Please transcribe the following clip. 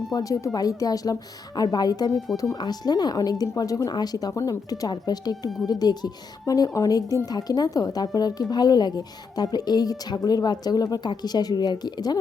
পর যেহেতু বাড়িতে আসলাম, আর বাড়িতে আমি প্রথম আসলে না অনেক দিন পর যখন আসি তখন না আমি একটু চারপাশটা একটু ঘুরে দেখি, মানে অনেক দিন থাকি না তো, তারপর আর কি ভালো লাগে। তারপরে এই ছাগলের বাচ্চাগুলো আমার কাকি শাশুড়ি আর কি, জানো।